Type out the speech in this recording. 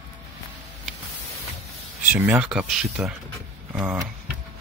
Все мягко обшито.